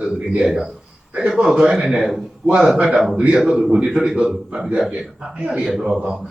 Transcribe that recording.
သတိနဲ့ရအဲ့ဒါပေါ့တော့အဲ့နဲ့ကိုကပတ်တာမသတိကတော့ဝင်နေထွက်နေတော့မှတ်ပြီးသားဖြစ်အဲ့ဒါလေးတော့ကောင်း။